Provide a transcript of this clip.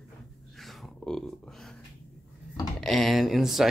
And inside